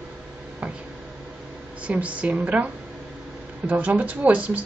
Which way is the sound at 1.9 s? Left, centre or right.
Centre.